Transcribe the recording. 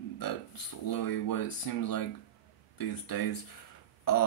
That's literally what it seems like these days.